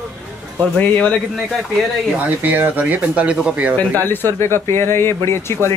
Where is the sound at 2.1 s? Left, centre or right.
Right.